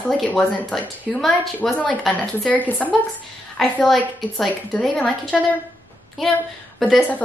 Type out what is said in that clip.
I feel like it wasn't like too much. It wasn't like unnecessary, because some books I feel like it's like, do they even like each other? You know? But this, I feel